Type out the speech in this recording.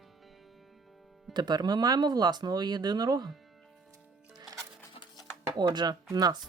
Тепер ми маємо власного єдинорога. Отже, нас.